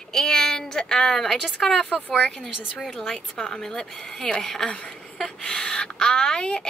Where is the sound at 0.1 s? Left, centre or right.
Centre.